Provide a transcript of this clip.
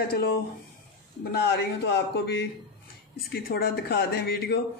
चलो बना रही हूँ तो आपको भी इसकी थोड़ा दिखा दें वीडियो।